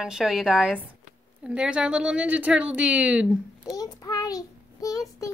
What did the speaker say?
And show you guys. And there's our little Ninja Turtle dude. Dance party. Dance, dance.